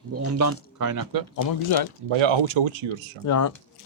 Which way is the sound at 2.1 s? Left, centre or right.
Right.